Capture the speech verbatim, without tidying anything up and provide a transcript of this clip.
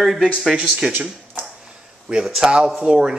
Very big spacious kitchen. We have a tile floor in